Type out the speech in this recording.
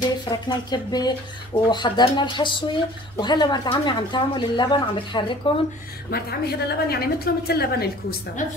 فركنا الكبه وحضرنا الحشوه، وهلا مرت عمي عم تعمل اللبن، عم بتحركهم. مرت عمي هذا اللبن يعني مثله مثل لبن الكوسه.